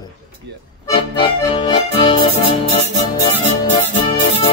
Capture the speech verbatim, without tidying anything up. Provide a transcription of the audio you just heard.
Yeah.